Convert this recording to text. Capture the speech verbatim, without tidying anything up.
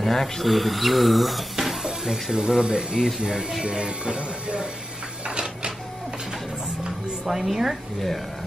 And actually the glue makes it a little bit easier to put on. Slimier? Yeah.